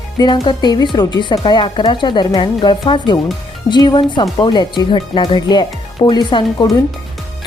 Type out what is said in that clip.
दिनांक 23 रोजी सकाळी 11च्या दरम्यान गळफास घेऊन जीवन संपवल्याची घटना घडली आहे. पोलिसांकडून.